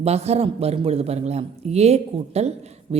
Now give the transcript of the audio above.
பகரம் வரும்பொழுது பாருங்களேன், ஏ கூட்டல்.